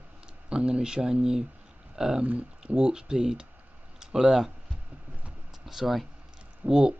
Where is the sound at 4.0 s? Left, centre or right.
Centre.